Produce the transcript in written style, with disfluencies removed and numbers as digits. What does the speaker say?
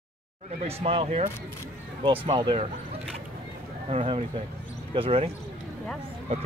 Everybody smile here. Well, smile there. I don't have anything. You guys ready? Yes. Okay.